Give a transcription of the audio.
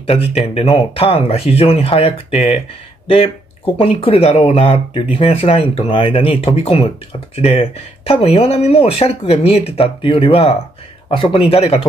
た時点でのターンが非常に速くて、で、ここに来るだろうなっていうディフェンスラインとの間に飛び込むって形で、多分岩波もシャルクが見えてたっていうよりは、あそこに誰か飛